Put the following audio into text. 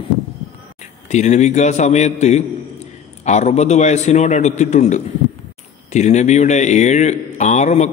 തിരുനബിക്ക് ആ സമയത്ത് 60 വയസ്സിനോടടുത്തിട്ടുണ്ട്. തിരുനബിയുടെ 6.